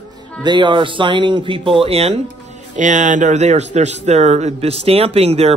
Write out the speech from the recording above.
They are signing people in, and they're stamping their